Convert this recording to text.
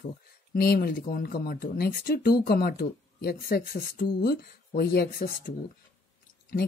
Name எழுதிக்கோ 1, 2. Next 2, 2, x axis 2, y axis 2.